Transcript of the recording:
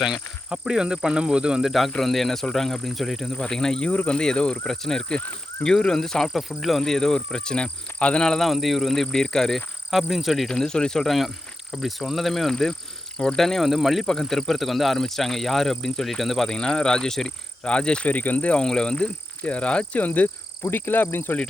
அப்படி வந்து பண்ணும்போது வந்து டாக்டர் வந்து என்ன சொல்கிறாங்க அப்படின்னு சொல்லிட்டு வந்து பார்த்தீங்கன்னா, இவருக்கு வந்து ஏதோ ஒரு பிரச்சனை இருக்குது, இவர் வந்து சாப்பிட்ட ஃபுட்டில் வந்து ஏதோ ஒரு பிரச்சனை, அதனால தான் வந்து இவர் வந்து இப்படி இருக்கார் அப்படின்னு சொல்லிட்டு வந்து சொல்கிறாங்க. அப்படி சொன்னதுமே வந்து உடனே வந்து மல்லி பக்கம் திருப்புறத்துக்கு வந்து ஆரம்பிச்சிட்டாங்க. யார் அப்படின்னு சொல்லிட்டு வந்து பார்த்தீங்கன்னா ராஜேஸ்வரி. ராஜேஸ்வரிக்கு வந்து அவங்கள வந்து ராஜ் வந்து பிடிக்கல அப்படின்னு சொல்லிட்டு.